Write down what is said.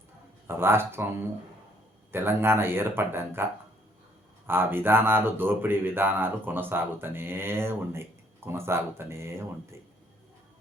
రాష్ట్రం తెలంగాణ ఏర్పడ్డాక ఆ విధానాలు, దోపిడీ విధానాలు కొనసాగుతూనే ఉన్నాయి, కొనసాగుతూనే ఉంటాయి.